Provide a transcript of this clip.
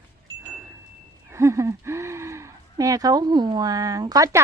แม่เขาห่วงขอจับ